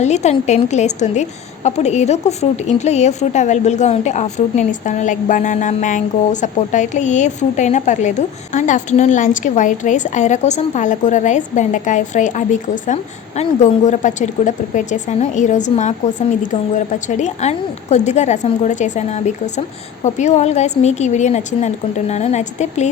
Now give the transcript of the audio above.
మళ్ళీ తను 10కి లేస్తుంది. అప్పుడు ఏదో ఒక ఫ్రూట్, ఇంట్లో ఏ ఫ్రూట్ అవైలబుల్గా ఉంటే ఆ ఫ్రూట్ నేను ఇస్తాను. Like banana, mango, సపోటా, ఇట్లా ఏ ఫ్రూట్ అయినా పర్లేదు. అండ్ ఆఫ్టర్నూన్ లంచ్కి వైట్ రైస్, ఐరా కోసం పాలకూర రైస్, బెండకాయ ఫ్రై అభి కోసం, అండ్ గోంగూర పచ్చడి కూడా ప్రిపేర్ చేశాను ఈరోజు మా కోసం. ఇది గోంగూర పచ్చడి అండ్ కొద్దిగా రసం కూడా చేశాను అభి కోసం. Hope you all guys మీకు ఈ వీడియో నచ్చింది అనుకుంటున్నాను. నచ్చితే ప్లీజ్.